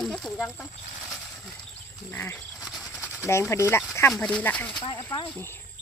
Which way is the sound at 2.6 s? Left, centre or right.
Centre.